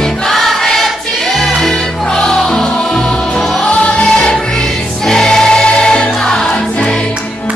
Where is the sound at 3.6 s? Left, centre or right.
Left.